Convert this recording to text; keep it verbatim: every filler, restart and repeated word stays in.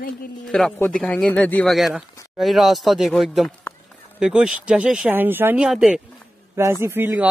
फिर आपको दिखाएंगे नदी वगैरह। भाई रास्ता देखो एकदम, देखो जैसे शहंशाह नहीं आते वैसी फीलिंग।